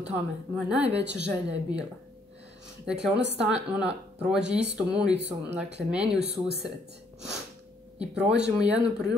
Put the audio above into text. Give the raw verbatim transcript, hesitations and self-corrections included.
Tome. Moja najveća želja je bila. Dakle, ona, sta, ona prođe istom ulicom, dakle, meni u susret. I prođemo jedno pored.